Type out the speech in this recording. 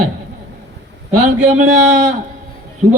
કારણ કે હમણાં.